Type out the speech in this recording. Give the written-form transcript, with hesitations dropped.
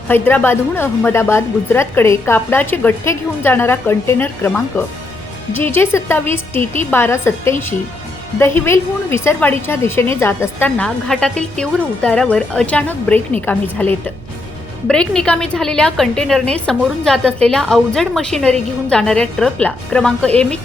हैदराबादहून अहमदाबाद गुजरातकडे कापडाचे गठ्ठे घेऊन जाणारा कंटेनर क्रमांक GJ 27 TT 1287 दहिवेलहून विसरवाडीच्या दिशेने जात असताना घाटातील तीव्र उतारावर अचानक ब्रेक निकामी झालेत. ब्रेक निकामी झालेल्या कंटेनरने समोरून जात असलेल्या अवजड मशिनरी घेऊन जाणाऱ्या ट्रकला क्रमांक MH.